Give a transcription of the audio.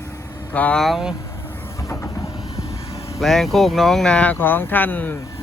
ของ แปลงโคกหนองนาของท่าน